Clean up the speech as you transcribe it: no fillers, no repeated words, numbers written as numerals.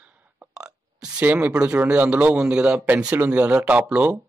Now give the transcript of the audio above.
Same ఇప్పుడు చూడండి, అందులో ఉంది కదా పెన్సిల్ ఉంది కదా టాప్లో.